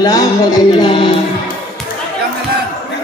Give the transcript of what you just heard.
Lang, konti na lang.